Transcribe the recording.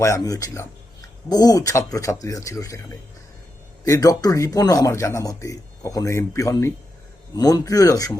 আমিও ছিলাম, বহু ছাত্রছাত্রীরা ছিল সেখানে। এই ডক্টর রিপনও আমার জানা মতে কখনো এমপি হননি, মন্ত্রীও যথাসম্ভব।